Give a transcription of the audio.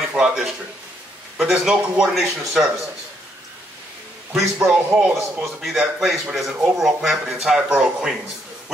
For our district. But there's no coordination of services. Queensborough Hall is supposed to be that place where there's an overall plan for the entire borough of Queens.